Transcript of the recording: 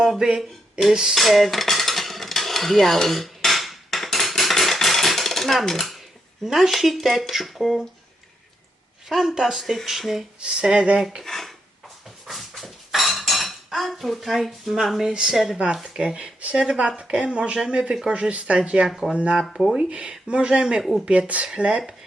Ser biały. Mamy na siteczku fantastyczny serek. A tutaj mamy serwatkę. Serwatkę możemy wykorzystać jako napój, możemy upiec chleb.